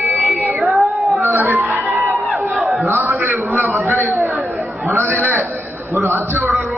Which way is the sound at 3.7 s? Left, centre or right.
Right.